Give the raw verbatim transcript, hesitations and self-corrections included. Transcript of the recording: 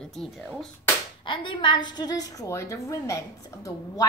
The details. And they managed to destroy the remains of the White.